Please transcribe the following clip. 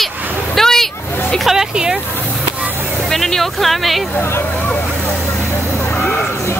Doei! Ik ga weg hier. Ik ben er nu al klaar mee.